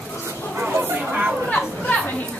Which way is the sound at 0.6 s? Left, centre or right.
Right.